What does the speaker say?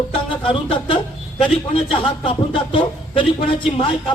गुप्तांग काढून टाकतं, कधी कोणाचा हात कापून टाकतो, कधी कोणाची माय.